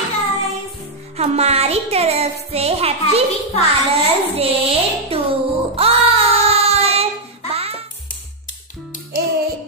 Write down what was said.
हमारी तरफ से happy Father's Day to all. Bye.